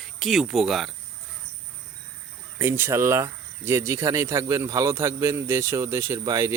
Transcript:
কি উপকার। ইনশাল্লাহ যে যেখানেই থাকবেন ভালো থাকবেন, দেশে ও দেশের বাইরে।